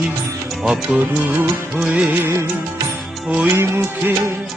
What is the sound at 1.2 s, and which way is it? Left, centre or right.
Music of bollywood, right.